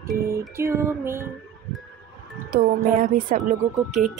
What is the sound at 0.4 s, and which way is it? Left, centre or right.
Music, centre.